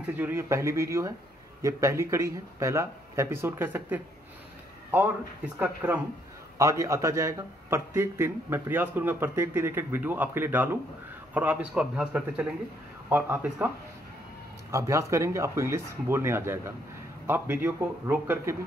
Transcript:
से जुड़ी ये पहली वीडियो है, ये पहली कड़ी है, पहला एपिसोड कह सकते हैं, और इसका क्रम आगे आता जाएगा। प्रत्येक दिन मैं प्रयास करूंगा प्रत्येक दिन एक एक वीडियो आपके लिए डालूं और आप इसको अभ्यास करते चलेंगे और आप इसका अभ्यास करेंगे, आपको इंग्लिश बोलने आ जाएगा। आप वीडियो को रोक करके भी।